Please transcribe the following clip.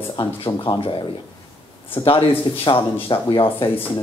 And the Drumcondra area. So that is the challenge that we are facing.